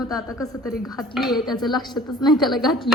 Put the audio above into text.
होता, आता कसं तरी घातली आहे, त्याचं लक्षातच नाही त्याला घातली.